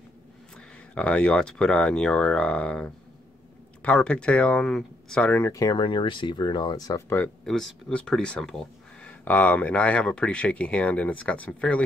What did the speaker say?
You'll have to put on your power pigtail and solder in your camera and your receiver and all that stuff, but it was pretty simple. And I have a pretty shaky hand, and it's got some fairly